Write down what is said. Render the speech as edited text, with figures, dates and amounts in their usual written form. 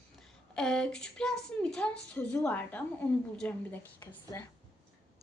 Küçük Prens'in bir tane sözü vardı ama onu bulacağım bir dakika size.